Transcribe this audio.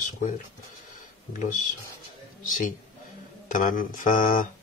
Square plus c، تمام.